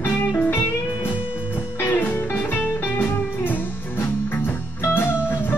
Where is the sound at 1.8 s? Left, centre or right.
Left.